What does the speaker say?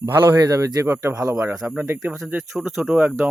ভালো হয়ে যাবে যে কয়েকটা ভালো বাঁশ আছে। আপনারা দেখতে পাচ্ছেন যে ছোট ছোট একদম।